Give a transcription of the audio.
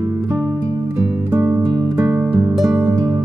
(no speech)